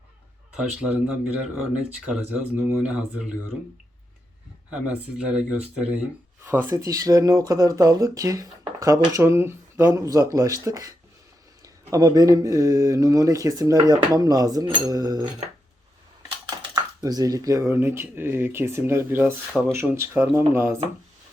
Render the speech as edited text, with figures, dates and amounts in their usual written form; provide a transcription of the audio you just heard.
Taşlarından birer örnek çıkaracağız. Numune hazırlıyorum. Hemen sizlere göstereyim. Faset işlerine o kadar daldık ki kaboşondan uzaklaştık. Ama benim numune kesimler yapmam lazım. Özellikle örnek kesimler biraz kaboşon çıkarmam lazım.